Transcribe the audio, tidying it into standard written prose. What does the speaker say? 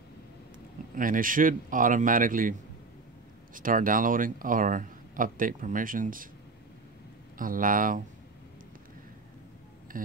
And it should automatically start downloading or update permissions, allow.